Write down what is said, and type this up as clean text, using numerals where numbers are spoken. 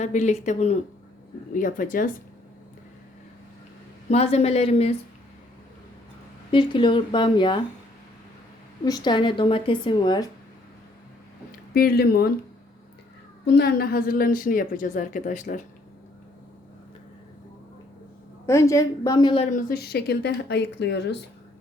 Birlikte bunu yapacağız. Malzemelerimiz: 1 kilo bamya, 3 tane domatesim var, 1 limon. Bunlarla hazırlanışını yapacağız arkadaşlar. Önce bamyalarımızı şu şekilde ayıklıyoruz.